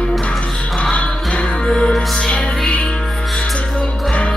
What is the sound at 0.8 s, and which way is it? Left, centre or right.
Music, left.